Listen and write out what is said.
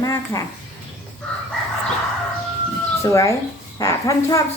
มากค่ะ สวยค่ะท่านชอบ